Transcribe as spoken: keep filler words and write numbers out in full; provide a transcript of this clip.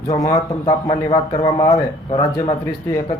જો મહત્તમ તાપમાનની વાત કરવામાં આવે તો રાજ્યમાં ત્રીસથી એકત્રીસ.